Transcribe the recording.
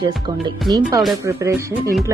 చేసుకోండి. Neem powder preparation ఇంట్లో.